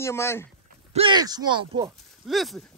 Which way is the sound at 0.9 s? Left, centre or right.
Centre.